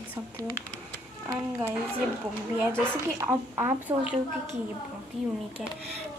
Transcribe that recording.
सकते हो। And guys ये बुक भी है, जैसे कि आप सोच रहे हो कि ये बहुत ही यूनिक है।